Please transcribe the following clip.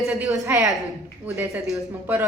उद्याचा दिवस आहे अजून, उद्याचा दिवस, मग परवा.